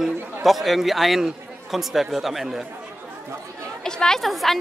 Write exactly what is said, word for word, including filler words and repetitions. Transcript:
Doch irgendwie ein Kunstwerk wird am Ende. Ja. Ich weiß, dass es an